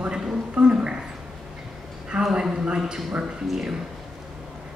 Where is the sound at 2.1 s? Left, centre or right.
Centre.